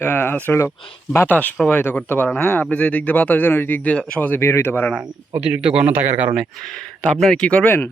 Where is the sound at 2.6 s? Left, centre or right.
Centre.